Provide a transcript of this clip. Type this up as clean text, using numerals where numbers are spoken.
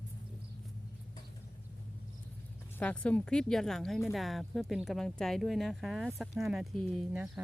ฝากชมคลิปย้อนหลังให้แม่ดาเพื่อเป็นกำลังใจด้วยนะคะ สัก 5 นาทีนะคะ